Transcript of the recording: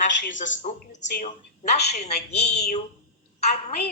Нашою заступницею, нашою надією. А ми